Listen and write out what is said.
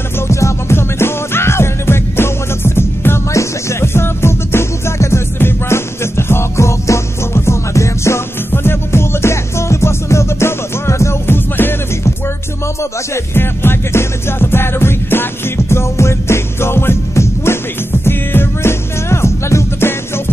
A blowjob, I'm coming hard. Turn the wreck, blowing up, I might check. No time for the Google Gaga nursery rhyme. Just a hardcore funk flowing from my damn trunk. I never pull a gat to bust another brother. I know who's my enemy. Word to my mother. I get amped like an energizer battery. I keep going, ain't going with me. Here and now. I Luther Vandross.